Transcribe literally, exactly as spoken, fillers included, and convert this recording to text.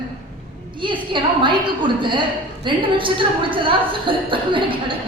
டிஎஸ்கேலாம் மைக்கு கொடுத்து ரெண்டு நிமிஷத்துல முடிச்சதா சரித்திரமே கிடையாது.